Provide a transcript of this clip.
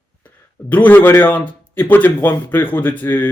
Другий варіант, і потім вам приходить.